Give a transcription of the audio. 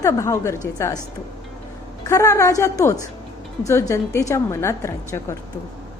भाव गरजेचा असतो. खरा राजा तोच जो जनतेच्या मनात राज्य करतो.